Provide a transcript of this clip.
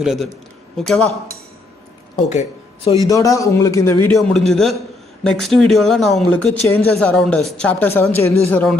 ஓகேவா? Okay, so இதோட உங்களுக்கு இந்த வீடியோ முடிஞ்சுது. நெக்ஸ்ட் வீடியோவில் நான் உங்களுக்கு changes around us, chapter 7 changes around.